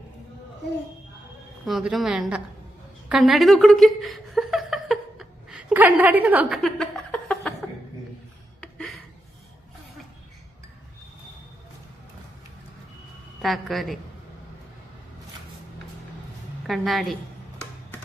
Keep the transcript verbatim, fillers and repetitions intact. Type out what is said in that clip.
മോതിരം വേണ്ട. കണ്ണാടി നോക്കണ, കണ്ണാടി നോക്കണ. താക്കോല്, കണ്ണാടി.